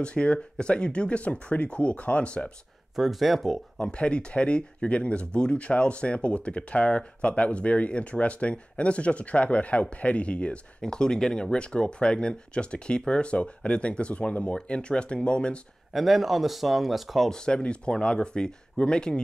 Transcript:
Here is that you do get some pretty cool concepts. For example, on Petty Teddy, you're getting this Voodoo Child sample with the guitar. I thought that was very interesting. And this is just a track about how petty he is, including getting a rich girl pregnant just to keep her. So I did think this was one of the more interesting moments. And then on the song that's called 70s Pornography, we were making